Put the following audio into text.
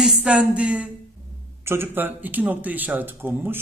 İstendi. Çocuklar iki nokta işareti konmuş.